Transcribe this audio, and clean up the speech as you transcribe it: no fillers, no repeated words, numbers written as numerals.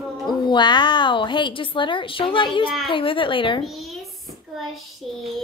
Wow. Hey, just let her, she'll let you play with it later. These squishies.